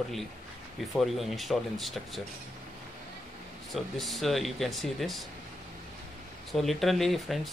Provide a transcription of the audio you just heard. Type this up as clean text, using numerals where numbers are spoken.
Before you install in structure. So this you can see this. So literally friends,